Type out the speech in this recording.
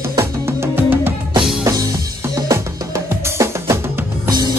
(no speech)